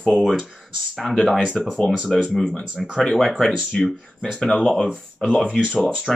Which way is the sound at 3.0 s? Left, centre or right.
Centre.